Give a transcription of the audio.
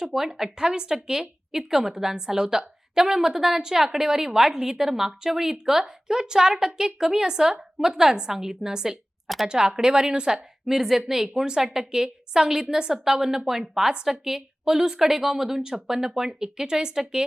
Point 28% इतकं मतदान झालं होतं. त्यामुळे मतदानाची आकडेवारी वाढली तर मागच्या वेळी इतकं किंवा 4% कमी असं मतदान सांगलीतनं असेल. आताच्या आकडेवारीनुसार मिरजेतनं 59%, सांगलीतनं 57.5%, पलूस कडेगावमधून 56.41%.